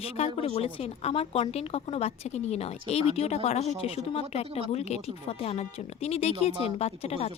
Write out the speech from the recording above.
পরিষ্কার করে বলেছেন, আমার কন্টেন্ট কখনো বাচ্চাকে নিয়ে নয়। এই ভিডিওটা করা হয়েছে শুধুমাত্র একটা ভুলকে ঠিক পথে আনার জন্য। তিনি দেখিয়েছেন বাচ্চাটার।